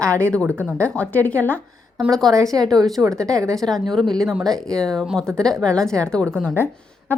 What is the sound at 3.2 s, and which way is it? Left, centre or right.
Speech, right.